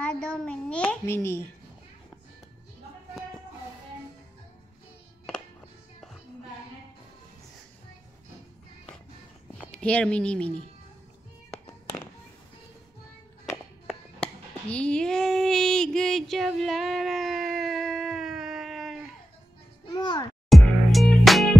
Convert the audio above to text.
Dominic. Mini. Here, mini, mini. Yay! Good job, Lara! More.